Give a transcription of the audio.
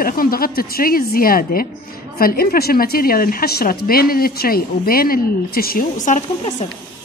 أكون ضغطت tray زيادة، فال impression material انحشرت بين ال tray وبين ال tissue وصارت compressive.